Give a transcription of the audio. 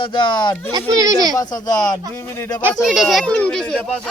হাজার, 2 মিনিটে 5000, 2 মিনিটে 5000, 2 মিনিটে।